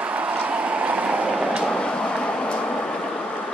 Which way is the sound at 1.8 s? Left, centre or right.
Left.